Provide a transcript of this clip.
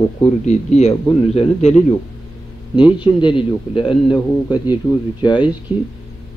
Okurdu diye bunun üzerine delil yok. Ne için delil yok? لَأَنَّهُ قَدْ يَجُوزُ caiz ki.